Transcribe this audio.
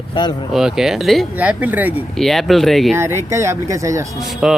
Okay, అది Apple రేగి. Apple రేగి. రేగికాయ యాపిల్కాయ సైజ్ వస్తుంది.